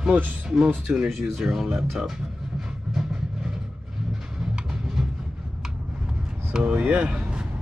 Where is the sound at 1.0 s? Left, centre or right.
Centre.